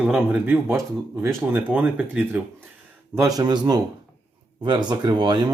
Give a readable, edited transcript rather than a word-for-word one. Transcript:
Кілограм грибів, бачите, вийшло неповних 5 літрів. Далі ми знов верх закриваємо.